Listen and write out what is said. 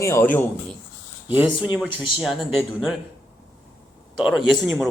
어려움이 예수님을 주시하는 내 눈을 예수님으로.